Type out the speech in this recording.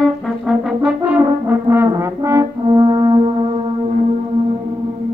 (no speech)